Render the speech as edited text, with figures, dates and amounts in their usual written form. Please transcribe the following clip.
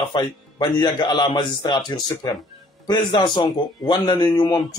Faye ba ñu yegg à la magistrature suprême. Président Sonko wan na ne ñu moom.